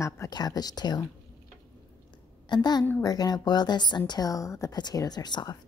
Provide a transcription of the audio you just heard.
Napa cabbage too. And then we're going to boil this until the potatoes are soft.